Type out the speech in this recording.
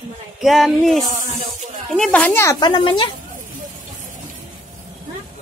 Gamis. Ini bahannya apa namanya?